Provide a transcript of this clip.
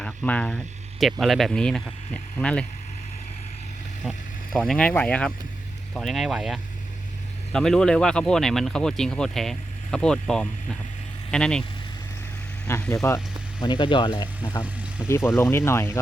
มาเจ็บอะไรแบบนี้นะครับ เนี่ยทั้งนั้นเลย ถอนยังไงไหวอะครับ ถอนยังไงไหวอะ เราไม่รู้เลยว่าข้าวโพดไหนมันข้าวโพดจริงข้าวโพดแท้ข้าวโพดปลอมนะครับแค่นั้นเอง อ่ะเดี๋ยวก็วันนี้ก็หยอดแหละนะครับเมื่อกี้ฝนลงนิดหน่อยก็